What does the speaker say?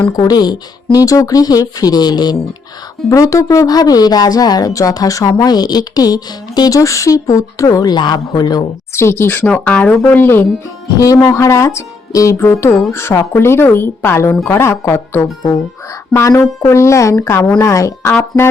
করে নিজ গৃহে ফিরে এলেন। ব্রত প্রভাবে রাজার যথাসময়ে একটি তেজস্বী পুত্র লাভ হল। শ্রীকৃষ্ণ আরও বললেন, হে মহারাজ, এই ব্রত সকলেরই পালন করা কর্তব্য। মানব কল্যাণ কামনায় আপনার।